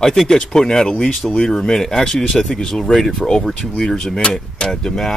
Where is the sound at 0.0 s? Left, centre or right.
Centre.